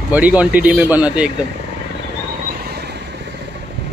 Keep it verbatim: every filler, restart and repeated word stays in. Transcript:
बड़ी क्वांटिटी में बनाते एकदम।